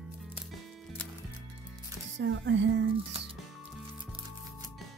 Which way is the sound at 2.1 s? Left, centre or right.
Right.